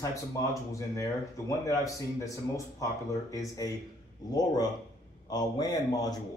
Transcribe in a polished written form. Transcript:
Types of modules in there. The one that I've seen that's the most popular is a LoRaWAN module.